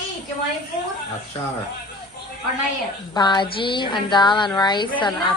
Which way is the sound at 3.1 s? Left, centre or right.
Centre.